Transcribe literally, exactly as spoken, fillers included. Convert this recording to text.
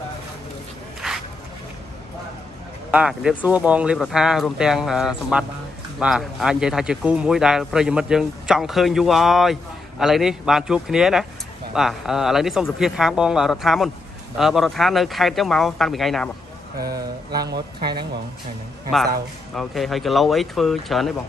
បាទជំរាបសួរបងលៀបរដ្ឋារួមទាំងសម្បត្តិបាទអាចនិយាយថាជាគូមួយដែលប្រិយមិត្តយើងចង់ឃើញយូរហើយឥឡូវនេះបានជួបគ្នាណាបាទឥឡូវនេះសូមសម្ភាសខាងបងរដ្ឋាមុនបងរដ្ឋានៅខេត្តចឹងមកតាំងពីថ្ងៃណាមក អឺឡើងមកថ្ងៃហ្នឹងបងថ្ងៃហ្នឹងថ្ងៃសៅរ៍ OK ហើយគីឡូអីធ្វើច្រើនទេបង?